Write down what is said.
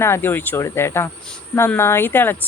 ആദ്യം ഒഴിച്ചു കൊടുത്തത് കേട്ടോ. നന്നായി തിളച്ച്.